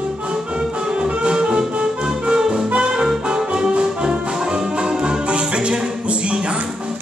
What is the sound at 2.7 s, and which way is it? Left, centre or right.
Brass instrument, right.